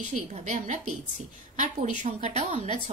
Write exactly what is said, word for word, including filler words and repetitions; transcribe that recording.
এইভাবে আমরা পেয়েছি। আর পরিসংখ্যাটাও আমরা।